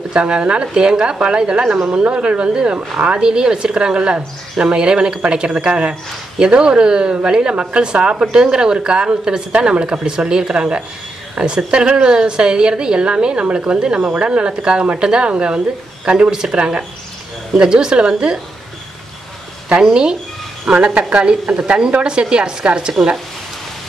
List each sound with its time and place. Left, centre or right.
0.1 s a woman's voice: right
19.7 s a woman's voice: right